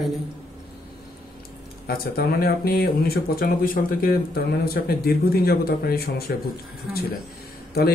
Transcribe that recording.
নাই। আচ্ছা, তার মানে আপনি 1995 সাল থেকে, তার মানে হচ্ছে আপনি দীর্ঘদিন যাবত আপনার এই সমস্যায় ভুগছিলেন। তাহলে।